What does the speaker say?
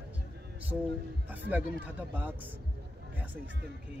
So ndafika ke eMthatha Bucks yase-Eastern Cape.